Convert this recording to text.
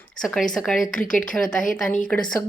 सकाळी सकाळी क्रिकेट खेळत आहेत आणि इकडं.